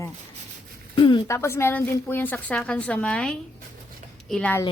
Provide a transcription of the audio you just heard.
Tapos meron din po yung saksakan sa may ilalim.